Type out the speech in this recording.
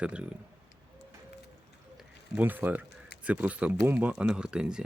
Гривень. Bonfire – це просто бомба, а не гортензія.